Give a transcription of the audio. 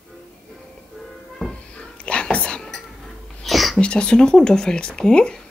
Langsam. Nicht, dass du noch runterfällst, gell?